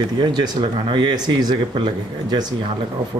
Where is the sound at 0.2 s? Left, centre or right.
Right.